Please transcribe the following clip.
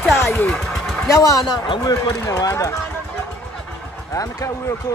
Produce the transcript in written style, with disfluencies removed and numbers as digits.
Chaye. Nyawana. Awuoyo kodi Nyawanda. An ka awuoyo.